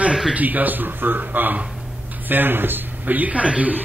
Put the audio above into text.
Kind of critique us for families, but you kind of do.